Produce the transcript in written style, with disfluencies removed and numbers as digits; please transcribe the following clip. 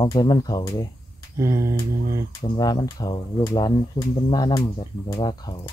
ของเพิ่นมันเข้าเด้ เพิ่นว่ามันเข้า ลูกหลานซุมเพิ่นมานำกันก็ว่าเข้า